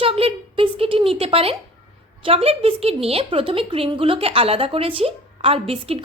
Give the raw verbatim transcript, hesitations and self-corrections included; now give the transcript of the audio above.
Chocolate বিস্কিটই নিতে পারেন। Chocolate biscuit নিয়ে প্রথমে ক্রিমগুলোকে আলাদা করেছি আর বিস্কিট।